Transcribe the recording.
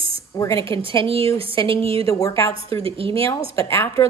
We're going to continue sending you the workouts through the emails, but after